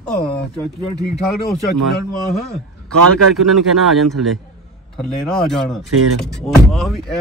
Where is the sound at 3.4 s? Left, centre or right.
Centre.